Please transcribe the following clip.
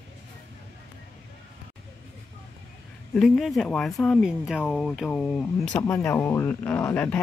另一隻淮山麵就做50蚊有兩 pack。